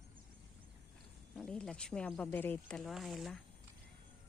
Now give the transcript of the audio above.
ನೋಡಿ, ಲಕ್ಷ್ಮಿ ಹಬ್ಬ ಬೇರೆ ಇತ್ತಲ್ವ ಎಲ್ಲ.